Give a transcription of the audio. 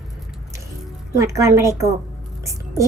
งวดก่อนบ่ได้โกก